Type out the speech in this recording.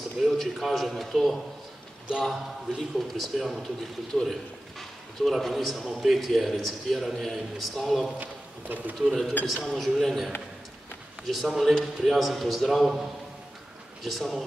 Nastopajoči kaže na to, da veliko prispevamo tudi kulturi. Kultura pa ni samo petje, recitiranje in ostalo, ampak kultura je tudi samo življenje. Že samo lep, prijazen pozdrav, že samo.